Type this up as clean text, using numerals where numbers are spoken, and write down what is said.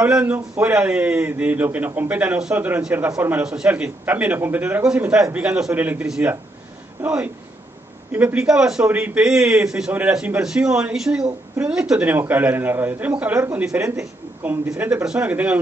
Hablando fuera de lo que nos compete a nosotros, en cierta forma lo social, que también nos compete otra cosa, y me estaba explicando sobre electricidad, ¿no? Y me explicaba sobre YPF, sobre las inversiones, y yo digo, pero de esto tenemos que hablar en la radio, tenemos que hablar con diferentes personas que tengan